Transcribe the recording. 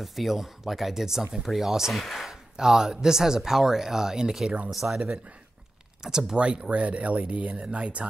Feel like I did something pretty awesome. This has a power indicator on the side of it. It's a bright red LED, and at nighttime